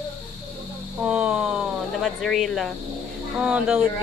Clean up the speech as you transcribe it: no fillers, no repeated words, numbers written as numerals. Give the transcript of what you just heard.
Oh, the mozzarella. Oh, that would